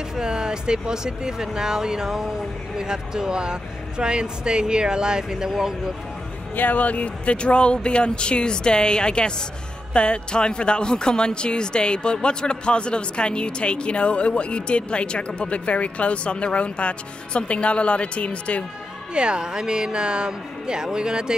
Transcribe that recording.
Stay positive, and now, you know, we have to try and stay here alive in the World Group. Yeah, well, the draw will be on Tuesday. I guess the time for that will come on Tuesday. But what sort of positives can you take? You know, what you did play Czech Republic very close on their own patch, something not a lot of teams do. Yeah, I mean, yeah, we're gonna take